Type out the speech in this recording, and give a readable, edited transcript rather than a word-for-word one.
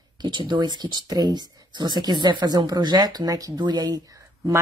Kit 2, kit 3. Se você quiser fazer um projeto, né, que dure aí